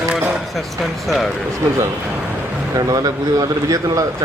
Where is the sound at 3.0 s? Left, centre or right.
Right.